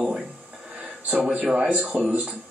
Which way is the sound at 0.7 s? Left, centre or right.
Right.